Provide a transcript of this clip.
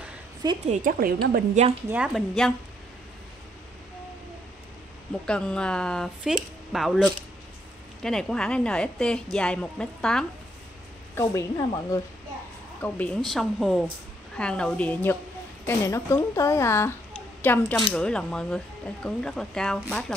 Phíp thì chất liệu nó bình dân, giá bình dân. Một cần phíp bạo lực. Cái này của hãng NFT, dài 1m8. Câu biển ha mọi người. Câu biển sông hồ, hàng nội địa Nhật. Cây này nó cứng tới trăm, trăm rưỡi lần mọi người. Đây, cứng rất là cao, bát là.